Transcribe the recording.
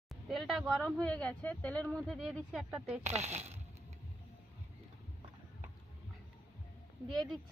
তেলটা গরম হয়ে গেছে, তেলের মধ্যে দিয়ে দিচ্ছি একটা তেজপাতা, দিয়ে দিচ্ছি।